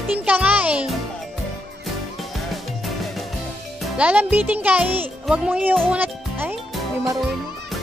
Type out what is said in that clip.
Ka nga eh. Lalambitin ka eh. Huwag mong iuunat. Ay, di marunong.